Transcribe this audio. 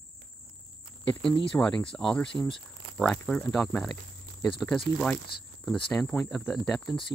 If in these writings the author seems oracular and dogmatic, it is because he writes from the standpoint of the adept and